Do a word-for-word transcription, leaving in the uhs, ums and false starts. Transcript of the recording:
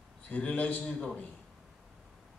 Serialise ചെയ്ത് തുടങ്ങി.